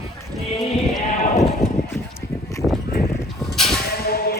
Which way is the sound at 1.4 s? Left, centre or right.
Centre.